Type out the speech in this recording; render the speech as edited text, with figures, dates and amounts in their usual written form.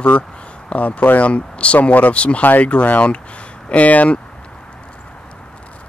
Probably on somewhat of some high ground. And